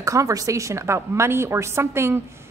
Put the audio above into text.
A conversation about money or something.